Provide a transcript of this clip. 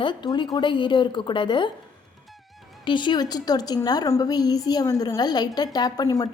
துளி கூட ஈரம் இருக்கக்கூடாது. டிஷ்யூ வச்சு தொடச்சிங்கன்னா ரொம்பவே ஈஸியாக வந்துடுங்க. லைட்டாக டேப் பண்ணி மட்டும்.